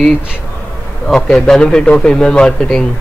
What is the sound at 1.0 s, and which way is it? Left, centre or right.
A man's voice, centre.